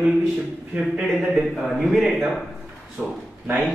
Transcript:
Will be shifted in the numerator. So 9.